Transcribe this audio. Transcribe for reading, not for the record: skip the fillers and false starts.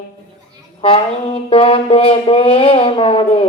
হয়তো দেবে মোরে।